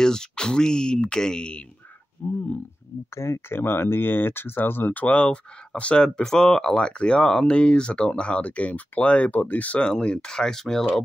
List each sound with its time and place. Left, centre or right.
0.0 s speech: centre
2.2 s speech: left
3.2 s speech: left
5.0 s speech: left
9.8 s speech: centre